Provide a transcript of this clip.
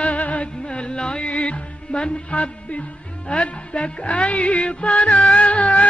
أجمل عيد، ما نحبش قدك أي ضنا.